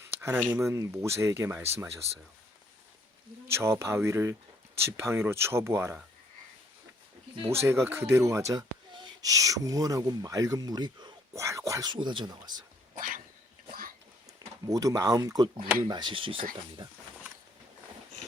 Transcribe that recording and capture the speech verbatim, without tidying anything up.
하나님은 모세에게 말씀하셨어요. 저 바위를 지팡이로 쳐보아라. 모세가 그대로 하자 시원하고 맑은 물이 콸콸 쏟아져 나왔어요. 모두 마음껏 물을 마실 수 있었답니다.